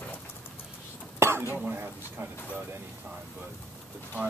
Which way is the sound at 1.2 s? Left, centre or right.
Right.